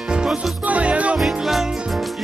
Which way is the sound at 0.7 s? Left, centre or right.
Right.